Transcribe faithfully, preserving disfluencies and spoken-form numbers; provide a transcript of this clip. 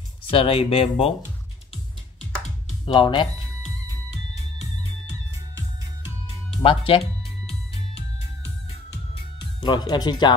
Series bê em bốn Lonet Bass chép. Rồi em xin chào.